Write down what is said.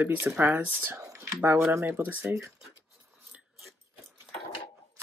Be surprised by what I'm able to save.